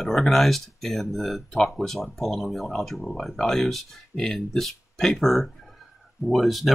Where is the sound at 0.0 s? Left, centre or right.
Centre.